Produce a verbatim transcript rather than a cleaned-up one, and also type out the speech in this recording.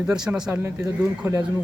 निदर्शनास आलं नाही. त्याच्या दोन खोल्या अजून.